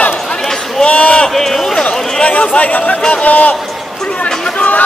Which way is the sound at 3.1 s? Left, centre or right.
Left.